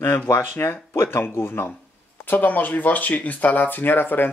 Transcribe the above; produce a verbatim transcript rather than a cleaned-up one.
właśnie płytą główną. Co do możliwości instalacji niereferencyjnej,